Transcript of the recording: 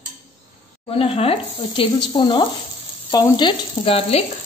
I'm going to add a tablespoon of pounded garlic.